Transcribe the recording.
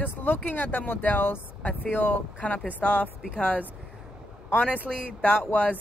Just looking at the Modell's, I feel kind of pissed off because honestly, that was